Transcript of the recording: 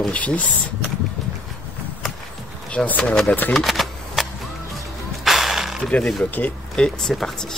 Orifice. J'insère la batterie. C'est bien débloqué et c'est parti.